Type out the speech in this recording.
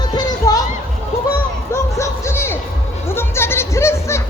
호텔에서 고공 농성 중인 노동자들이 드레스.